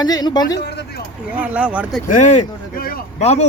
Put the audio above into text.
నువ్వు బంద్. బాబు.